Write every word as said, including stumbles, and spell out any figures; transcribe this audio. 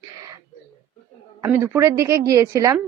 আমি দুপুরের দিকে গিয়েছিলাম।